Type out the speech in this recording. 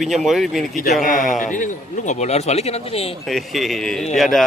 Pinjam boleh, dimiliki jangan. Jadi lu nggak boleh, harus balikin nanti nih. Hehehe. Dia ada.